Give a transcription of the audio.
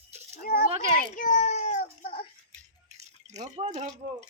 বুয়াকে। ধোবো ধোবো।